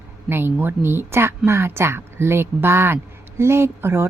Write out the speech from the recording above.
ในงวดนี้จะมาจากเลขบ้าน เลขรถ